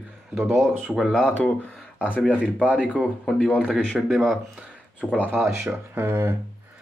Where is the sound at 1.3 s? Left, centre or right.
Left.